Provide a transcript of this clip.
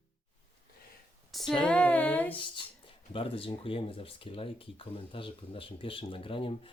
Cześć! Bardzo dziękujemy za wszystkie lajki i komentarze pod naszym pierwszym nagraniem.